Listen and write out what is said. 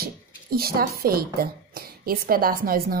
Está feita. Esse pedaço nós não